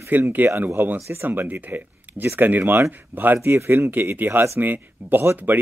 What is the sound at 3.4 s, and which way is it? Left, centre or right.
Speech, right.